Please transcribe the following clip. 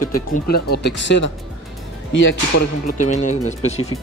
Que te cumpla o te exceda. Y aquí, por ejemplo, te viene en específico.